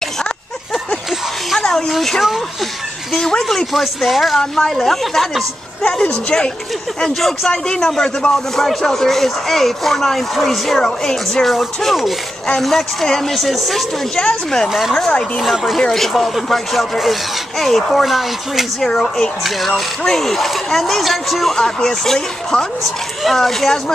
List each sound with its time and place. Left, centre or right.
1.6 s a sound: centre
1.9 s a man's voice: centre
5.8 s a man's voice: centre
14.1 s a man's voice: centre
14.7 s speech: centre
15.0 s a man's voice: centre
15.5 s a man's voice: centre
21.5 s a man's voice: centre